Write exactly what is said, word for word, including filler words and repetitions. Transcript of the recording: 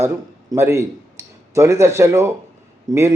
మరి తొలి దశలో మీరు.